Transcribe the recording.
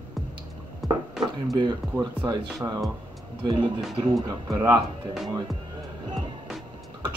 NBA courtside, šta je ovo? 2002. Brate moj.